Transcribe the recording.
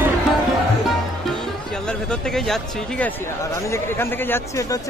শিয়ালদার ভেতর থেকেই যাচ্ছি, ঠিক আছে। আর আমি এখান থেকে যাচ্ছি, এটা হচ্ছে